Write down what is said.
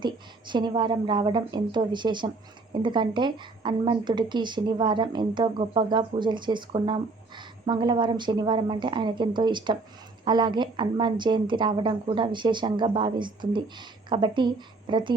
శనివారం రావడం ఎంతో విశేషం. ఎందుకంటే హనుమంతుడికి శనివారం ఎంతో గొప్పగా పూజలు చేసుకున్నాం. మంగళవారం శనివారం అంటే ఆయనకి ఎంతో ఇష్టం. అలాగే హనుమాన్ జయంతి రావడం కూడా విశేషంగా భావిస్తుంది. కాబట్టి ప్రతి.